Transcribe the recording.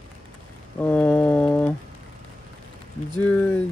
10